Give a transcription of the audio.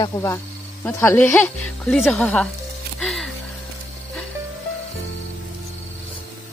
Iakoba. Ma tale kulijawa.